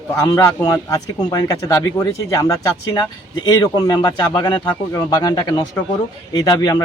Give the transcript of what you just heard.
তো আমরা আজকে কোম্পানির কাছে দাবি করেছি যে আমরা চাচ্ছি না যে এইরকম মেম্বার চা বাগানে থাকুক এবং বাগানটাকে নষ্ট করুক, এই দাবি আমরা।